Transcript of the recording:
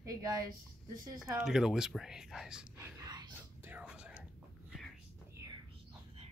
Hey guys, this is how. You gotta whisper, hey guys. Hey guys. Deer over there. There's deers over there.